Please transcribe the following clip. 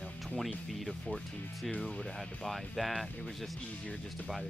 20 feet of 14-2, would have had to buy that. It was just easier just to buy the